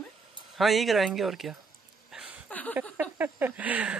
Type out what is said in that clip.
हाँ यही कराएंगे और क्या।